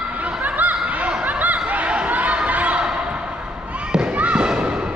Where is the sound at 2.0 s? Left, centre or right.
Right.